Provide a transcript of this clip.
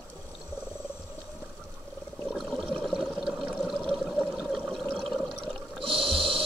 (no speech)